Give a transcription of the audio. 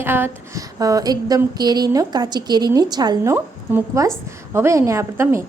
આ એકદમ કેરીનો, કાચી કેરીની છાલનો મુખવાસ. હવે એને આપણે તમે.